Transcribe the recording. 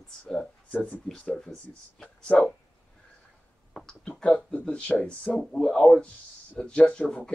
sensitive surfaces. So, to cut the chase, so our gesture.